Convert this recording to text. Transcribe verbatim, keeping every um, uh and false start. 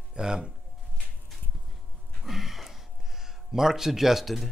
Um, Mark suggested.